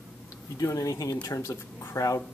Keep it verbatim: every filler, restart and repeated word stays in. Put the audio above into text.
You doing anything in terms of crowd